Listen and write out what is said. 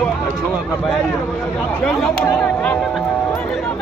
Acɔŋ aka bɛ̈ɛ̈i.